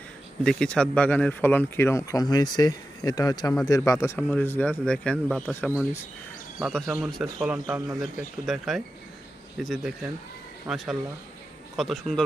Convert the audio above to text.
দেখি ছাদ বাগানের ফলন কীরকম হয়েছে। এটা হচ্ছে আমাদের বাতাসা মরিচ গাছ। দেখেন বাতাসা মরিচের ফলনটা আপনাদেরকে একটু দেখায়। এই যে দেখেন, মাশাআল্লাহ কত সুন্দর।